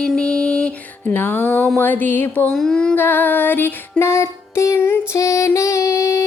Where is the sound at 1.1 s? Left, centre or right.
Left.